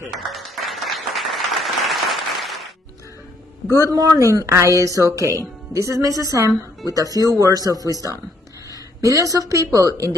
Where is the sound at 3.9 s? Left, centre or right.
Right.